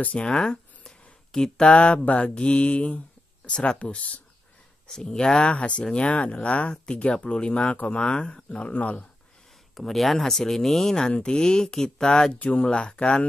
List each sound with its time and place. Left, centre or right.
0.0 s speech: left
4.8 s speech: centre
9.8 s speech: centre; by 13.2 s left